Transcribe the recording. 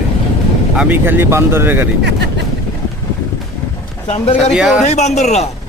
আমি খালি বান্দরের গাড়ি। চান্দের গাড়ি তো ওঠেই বান্দররা।